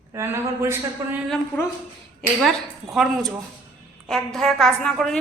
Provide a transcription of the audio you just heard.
রান্নাঘর পরিষ্কার করে নিলাম পুরো, এইবার ঘর মুছবো। এক ধায়া কাজ না করে।